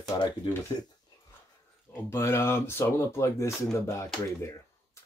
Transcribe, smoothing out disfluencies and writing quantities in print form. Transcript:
Thought I could do with it. But so I'm gonna plug this in the back right there.